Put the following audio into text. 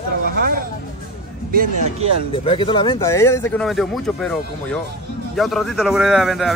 Trabajar, viene aquí al... Después aquí está la venta. Ella dice que no vendió mucho, pero como yo, ya otro ratito lo voy a vender.